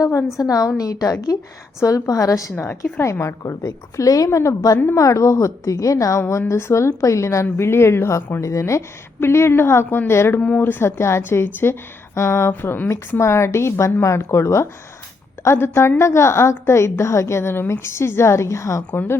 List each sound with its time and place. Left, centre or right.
0.0 s a woman's voice: left
2.6 s a woman's voice: left
10.4 s a woman's voice: centre; by 18.8 s left